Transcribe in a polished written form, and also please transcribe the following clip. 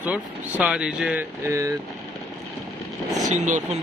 Sadece Sindorf'un.